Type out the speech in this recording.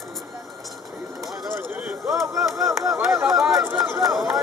Давай, давай, дери. Go, go, go, go, давай, давай.